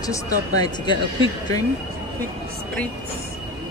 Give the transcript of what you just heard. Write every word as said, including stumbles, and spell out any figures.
Just stop by to get a quick drink, quick spritz.